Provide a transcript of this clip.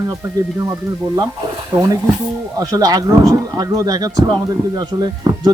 আমি আপনাকে ভিডিওর মাধ্যমে বললাম। তো উনি কিন্তু আসলে আগ্রহ দেখাচ্ছিল আমাদেরকে যে আসলে যদি।